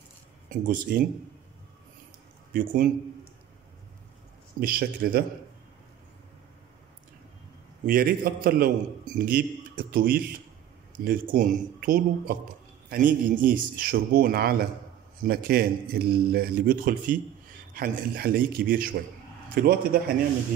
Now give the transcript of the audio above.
الجزئين بيكون بالشكل ده، ويا ريت أكتر لو نجيب الطويل اللي يكون طوله أكبر. هنيجي نقيس الشربون على مكان اللي بيدخل فيه، هنلاقيه كبير شوية. في الوقت ده هنعمل إيه؟